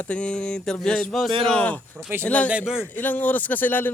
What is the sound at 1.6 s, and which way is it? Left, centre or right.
A man's voice, left.